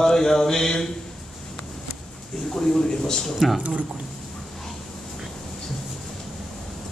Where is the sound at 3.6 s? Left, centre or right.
Right.